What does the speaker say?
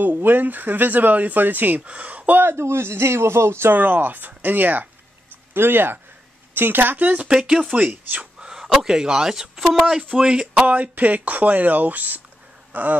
Win invisibility for the team. Or the losing team will vote someone off. And yeah. Yeah. Team captains, pick your flea. Okay, guys. For my flea, I pick Kratos.